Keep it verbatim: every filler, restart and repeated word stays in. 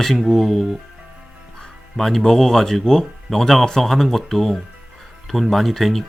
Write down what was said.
신구 많이 먹어가지고 명장합성 하는 것도 돈 많이 되니까.